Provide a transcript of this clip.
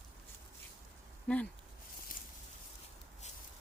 นั่น